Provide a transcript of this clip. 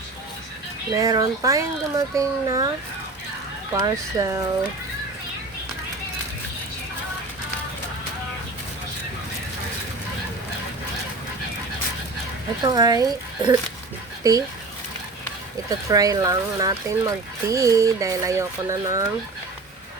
Meron tayong dumating na parcel. Ito ay tea. Ito try lang natin mag-tea dahil ayoko na ng